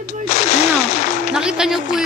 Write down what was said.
Ano? Nakita niyo po.